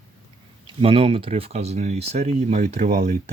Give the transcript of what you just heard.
Манометри вказаної серії мають тривалий